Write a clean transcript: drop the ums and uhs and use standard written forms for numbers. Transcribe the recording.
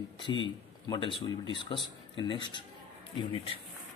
Three models will be discussed in next unit.